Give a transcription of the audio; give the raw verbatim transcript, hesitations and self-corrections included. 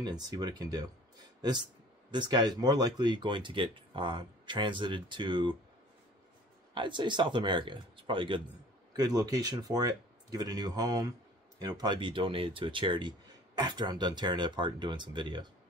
And see what it can do. This, this guy is more likely going to get uh, transited to, I'd say, South America. It's probably a good, good location for it. Give it a new home, and it'll probably be donated to a charity after I'm done tearing it apart and doing some videos.